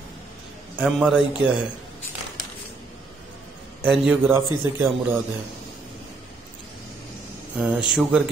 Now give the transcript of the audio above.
MRI क्या है? Angiography से क्या मुराद है? शुगर।